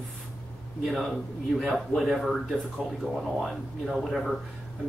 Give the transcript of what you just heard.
You have whatever difficulty going on, you know, whatever.